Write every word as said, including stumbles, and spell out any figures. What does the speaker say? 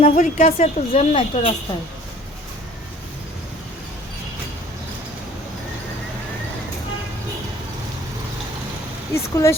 পরীক্ষা আছে, তো জ্যাম নাই তো রাস্তায়। স্কুলের।